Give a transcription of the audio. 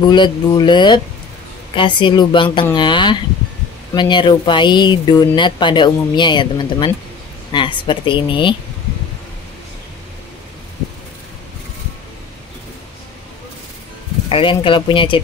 Bulat-bulat, kasih lubang tengah menyerupai donat pada umumnya ya teman-teman. Nah, seperti ini. Kalian kalau punya.